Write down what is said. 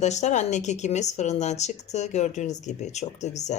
Arkadaşlar, anne kekimiz fırından çıktı. Gördüğünüz gibi çok da güzel.